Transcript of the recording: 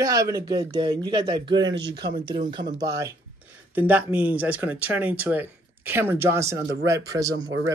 You're having a good day and you got that good energy coming through and coming by, then that means that's going to turn into it. Cameron Johnson on the red prism or red.